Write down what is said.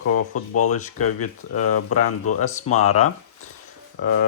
Футболочка від бренду Esmara.